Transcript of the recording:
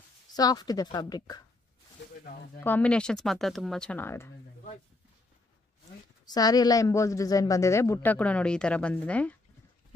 Soft ಇದೆ fabric. Combinations ಮಾತ್ರ ತುಂಬ ಚೆನ್ನಾಗಿದೆ. ಸ್ಯಾರಿ ಎಲ್ಲ ಎಂಬೋಸ್ ಡಿಸೈನ್ ಬಂದಿದೆ. ಬುಟ್ಟ ಕೂಡ ನೋಡಿ ಈ ಥರ ಬಂದಿದೆ.